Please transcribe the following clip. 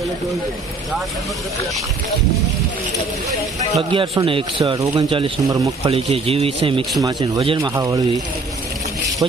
1161, 39 number મગફળી છે. જીવી છે, મિક્સમાં છે અને વજનમાં હાવ હળવી.